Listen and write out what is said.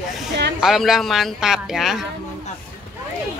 Alhamdulillah mantap ya.